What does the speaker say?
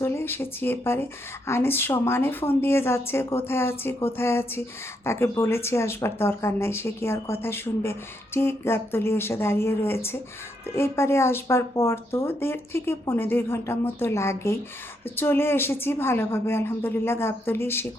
চলে এসেছি এপারে। আনিস সমানে ফোন দিয়ে যাচ্ছে, কোথায় আছি কোথায় আছি। তাকে বলেছি আসবার দরকার নাই, সে কি আর কথা শুনবে? ঠিক গাবতলী এসে দাঁড়িয়ে রয়েছে। তো এই পারে আসবার পর তো 1.5 থেকে 1.75 ঘন্টার মতো লাগেই। তো চলে এসেছি ভালোভাবে আলহামদুলিল্লাহ গাবতলী এসে।